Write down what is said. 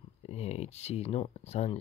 1の